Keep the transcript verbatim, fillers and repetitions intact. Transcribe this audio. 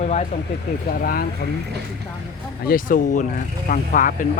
ไปไว้ตรงติดๆกับร้านของ ยายซูนะฮะฝั่งขวาเป็น